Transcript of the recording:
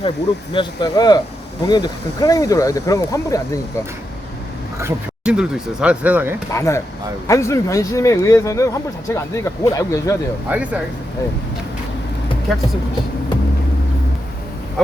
잘 모르고 구매하셨다가 고객님들 가끔 클레임이 들어와요. 근데 그런 건 환불이 안 되니까. 그런 병신들도 있어요, 세상에. 많아요. 아이고. 단순 변심에 의해서는 환불 자체가 안 되니까 그건 알고 계셔야 돼요. 알겠어요, 알겠어요. 네. 계약서 쓰고 가시죠.